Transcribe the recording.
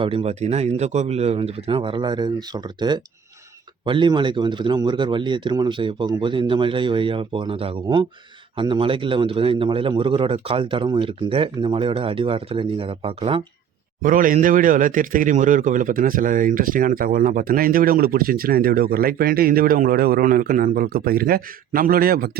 அப்படின்னு பார்த்தீங்கன்னா, இந்த கோவில் வந்து பார்த்தீங்கன்னா வரலாறுன்னு சொல்கிறது, வள்ளி மலைக்கு வந்து பார்த்தீங்கன்னா முருகர் வள்ளியை திருமணம் செய்ய போகும்போது இந்த மலை வழியாக போனதாகவும், அந்த மலைக்குள்ள வந்து பார்த்தீங்கன்னா இந்த மலையில் முருகரோட கால் தடமும் இருக்குங்க. இந்த மலையோட அடிவாரத்தில் நீங்கள் அதை பார்க்கலாம். ஒருவேளை இந்த வீடியோவில் தீர்த்தகிரி முருகர் கோவிலை பற்றின சில இன்ட்ரெஸ்டிங்கான தகவல்லாம் பார்த்துங்க. இந்த வீடியோ உங்களுக்கு பிடிச்சிருந்துச்சுன்னா இந்த வீடியோக்கு ஒரு லைக் பண்ணிட்டு இந்த வீடியோ உங்களோட உறவினர்களுக்கு நண்பர்களுக்கு பகிருங்க. நம்மளுடைய பக்தி.